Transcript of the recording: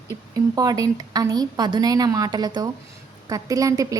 Important అని పదునైన మాటలతో కత్తిలాంటి.